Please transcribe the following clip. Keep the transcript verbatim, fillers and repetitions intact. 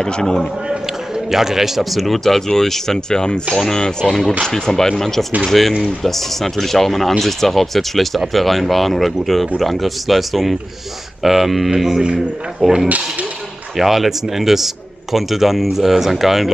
Entschieden. Ja, gerecht, absolut. Also ich finde, wir haben vorne, vorne ein gutes Spiel von beiden Mannschaften gesehen. Das ist natürlich auch immer eine Ansichtssache, ob es jetzt schlechte Abwehrreihen waren oder gute, gute Angriffsleistungen. Ähm, und ja, letzten Endes konnte dann äh, Sankt Gallen,